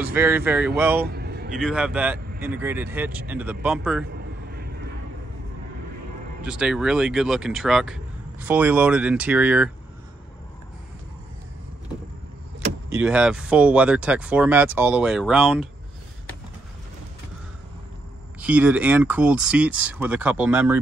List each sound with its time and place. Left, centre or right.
0.1 s speech: centre
1.0 s a sound: right
1.6 s speech: centre
4.1 s vehicle: right
6.4 s speech: centre
12.9 s speech: centre
18.4 s speech: centre